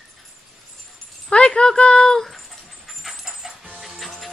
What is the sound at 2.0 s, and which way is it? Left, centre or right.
Dog, centre.